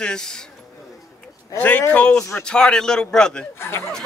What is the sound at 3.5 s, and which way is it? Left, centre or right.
Speech, left.